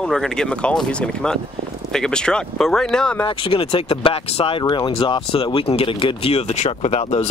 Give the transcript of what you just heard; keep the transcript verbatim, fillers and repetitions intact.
We're gonna give him a call and he's gonna come out and pick up his truck. But right now I'm actually gonna take the back side railings off so that we can get a good view of the truck without those.